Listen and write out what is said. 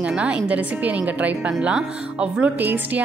இந்த ரெசிபியை நீங்கள் ட்ரை பண்ணலாம். அவ்வளோ டேஸ்டியாக.